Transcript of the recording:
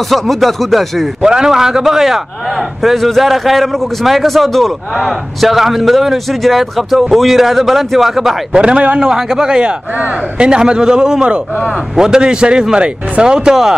Muddaad ku daashay. War ani waxaan ka baqayaa Ra'iisul Wasaare Khayre markuu Kismaayo ka soo duulo, Sheekh Axmed Madoobe inuu shir jiraayad qabto, uu yidhaahdo balantii waa ka baxay. Warnimayo, anna waxaan ka baqayaa in Axmed Madoobe uu maro waddadii Shariif maray, sababtoo ah.